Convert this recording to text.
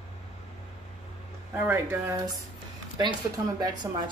All right, guys. Thanks for coming back to my